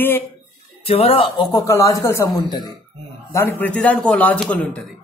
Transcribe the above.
చివర ఒక్కొక్క logical some ఉంటది. దానికి ప్రతిదానికి ఒక లాజికల్ ఉంటది.